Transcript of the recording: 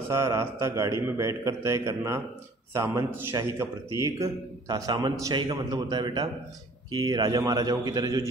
सा रास्ता गाड़ी में बैठकर तय करना सामंतशाही का प्रतीक था। सामंतशाही का मतलब होता है बेटा कि राजा महाराजाओं की तरह जो